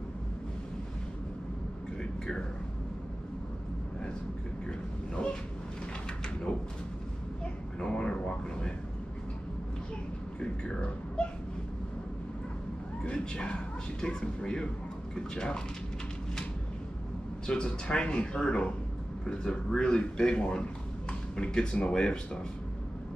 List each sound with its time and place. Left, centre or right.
5.1 s vehicle: centre
7.8 s a sound: centre
10.4 s music: left
13.0 s a sound: centre
14.0 s a man's voice: centre
17.5 s a man's voice: centre